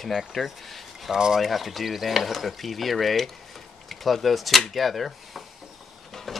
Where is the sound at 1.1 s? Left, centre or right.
Centre.